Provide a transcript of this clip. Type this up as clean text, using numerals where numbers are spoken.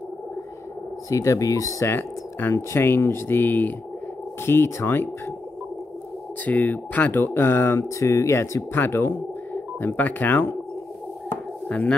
CWSet and change the key type to paddle, to paddle, then back out. And now